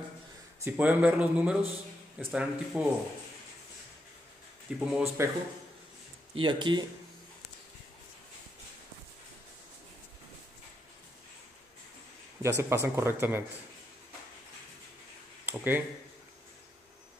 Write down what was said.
Si pueden ver los números, están en tipo modo espejo. Y aquí ya se pasan correctamente. Ok.